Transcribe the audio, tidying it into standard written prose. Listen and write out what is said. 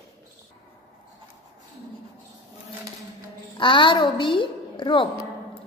ROB rob.